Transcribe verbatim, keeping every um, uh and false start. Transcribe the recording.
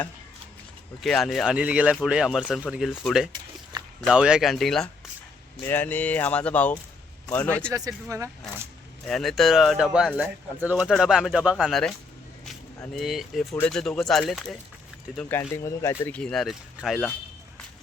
Okay, आणि अनिल गेलाय पुढे, अमरसन पण गेले पुढे. जाऊया कॅन्टीनला. मी आणि हा माझा भाऊ मनोज. माहितीच असेल तुम्हाला. हा. याने तर डबा आणलाय. आमचा दोघांचा डबा आहे, आम्ही डबा खाणार आहे. आणि हे पुढे जे दोघं चाललेत ते तिथून कॅन्टीनमधून काहीतरी घेणार आहेत खायला.